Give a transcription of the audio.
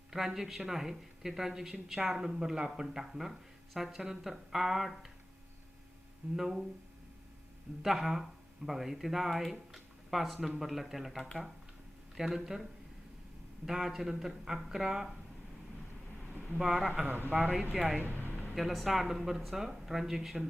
Transaction आहे ते transaction 4 नंबरला आपण टाकणार. 7च्या नंतर 8, 9, 10, बघा इथे 10 आहे, 5 नंबरला त्याला टाका. त्यानंतर 10च्या नंतर 11, 12, हां 12 इथे आहे, त्याला 6 नंबरचं ट्रान्झॅक्शन.